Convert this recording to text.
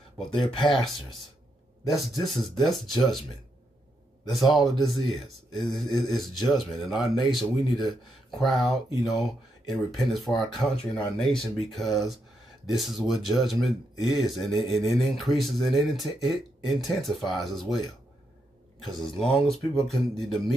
But they're pastors. That's judgment. That's all of this is. It's judgment. In our nation, we need to cry out, you know, in repentance for our country and our nation, because this is what judgment is. And it increases and it intensifies as well. Because as long as people can, the